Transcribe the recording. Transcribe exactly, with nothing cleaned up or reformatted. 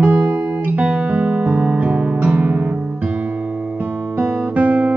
(no speech)